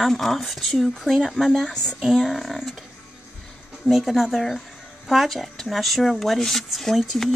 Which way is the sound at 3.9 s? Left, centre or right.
Centre.